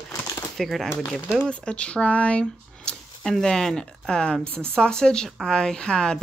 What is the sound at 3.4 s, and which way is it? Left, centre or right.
Speech, centre.